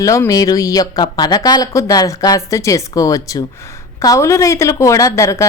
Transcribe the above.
మీరు ఈ యొక్క పథకాలకు దరఖాస్తు చేసుకోవచ్చు. కౌలు రైతులు కూడా దరఖాస్తు.